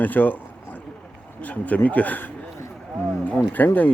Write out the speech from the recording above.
참 재밌게 오늘 굉장히.